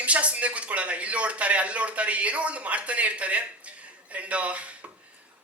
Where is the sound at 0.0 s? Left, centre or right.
Right.